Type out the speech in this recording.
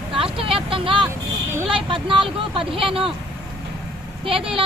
రాష్ట్ర వ్యాప్తంగా జూలై 14, 15 తేదీలలో.